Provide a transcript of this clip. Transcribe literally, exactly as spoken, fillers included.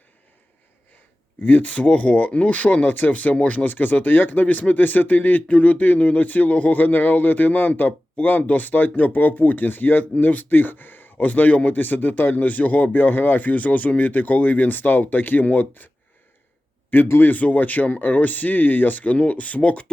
Від свого. Ну, що на це все можна сказати? Як на вісімдесятилітню людину і на цілого генерал-лейтенанта, план достатньо пропутінський. Я не встиг ознайомитися детально з його біографією, зрозуміти, коли він став таким от підлизувачем Росії. Я скажу, ну, смокто.